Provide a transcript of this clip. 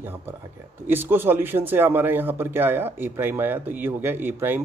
यहाँ पर आ गया। तो इसको सॉल्यूशन से हमारा यहाँ पर क्या आया, ए प्राइम आया। तो ये हो गया ए प्राइम।